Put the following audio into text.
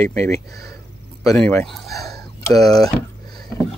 Maybe. But anyway, the